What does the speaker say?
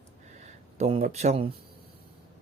ตรงกับช่อง